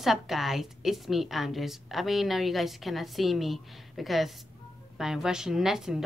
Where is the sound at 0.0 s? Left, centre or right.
Centre.